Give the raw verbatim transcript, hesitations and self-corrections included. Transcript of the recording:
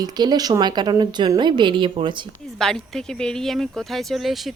বিকেলে সময় কাটানোর জন্যই বেরিয়ে পড়েছি। বাড়ির থেকে বেরিয়ে আমি কোথায় চলে এসেছি।